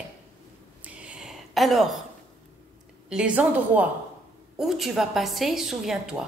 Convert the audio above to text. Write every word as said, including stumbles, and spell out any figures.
Alors, les endroits où tu vas passer, souviens-toi.